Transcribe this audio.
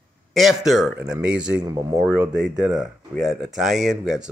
After an amazing Memorial Day dinner, we had Italian, we had some